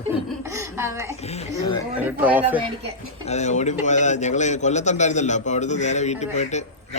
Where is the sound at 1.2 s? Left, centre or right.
Centre.